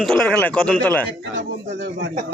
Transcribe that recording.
কদমতলার খেলা, কদমতলা।